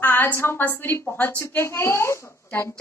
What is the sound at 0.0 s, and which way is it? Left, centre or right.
A woman's voice, left.